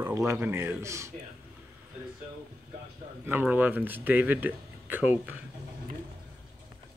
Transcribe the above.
11 is. Number 11 is David Cope.